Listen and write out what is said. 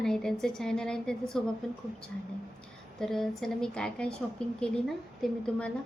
आहे त्यांचं चॅनल आहे आणि त्यांचा स्वभाव पण खूप छान आहे. तर चला, मी काय काय शॉपिंग केली ना ते मी तुम्हाला.